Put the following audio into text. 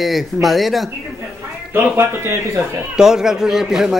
Madera. Todos los cuartos tienen piso de madera. Todos los cuartos tienen piso de madera.